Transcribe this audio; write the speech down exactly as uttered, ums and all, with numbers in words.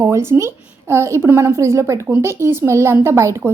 హోల్స్ని ఇప్పుడు మనం ఫ్రిడ్జ్లో పెట్టుకుంటే ఈ స్మెల్ అంతా బయటకు.